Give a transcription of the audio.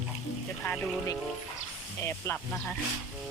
จะพาดูเด็ก แอบหลับนะคะ